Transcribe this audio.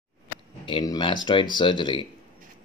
In mastoid surgery,